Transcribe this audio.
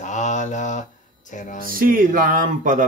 Sala, c'era anche. Sì, lampada.